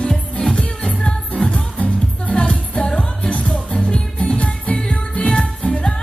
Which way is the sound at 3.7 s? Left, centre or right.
Left.